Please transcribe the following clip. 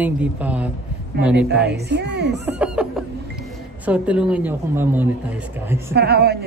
Hindi pa monetize. Yes. So, tulungan niyo akong ma-monetize, guys. Parang awa niyo.